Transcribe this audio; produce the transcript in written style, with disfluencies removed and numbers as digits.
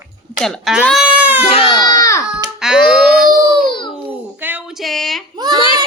ચલો, આ જ, આ ઉ. કયું છે?